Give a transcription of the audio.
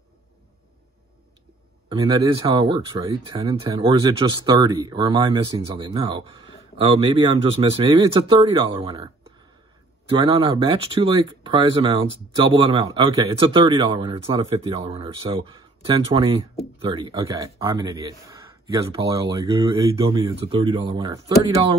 I mean, that is how it works, right? 10 and 10. Or is it just 30? Or am I missing something? No. Oh, maybe I'm just missing. Maybe it's a $30 winner. Do I not have match two like prize amounts? Double that amount. Okay, it's a $30 winner. It's not a $50 winner. So 10, 20, 30. Okay, I'm an idiot. You guys are probably all like, oh, hey, dummy, it's a $30 winner. $30